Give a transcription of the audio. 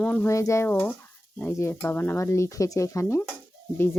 হয়ে যায় ও। এই যে বাবান আবার লিখেছে এখানে।